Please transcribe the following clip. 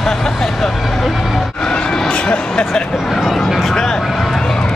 Cut.